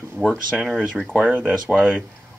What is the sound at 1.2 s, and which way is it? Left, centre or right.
Speech, right.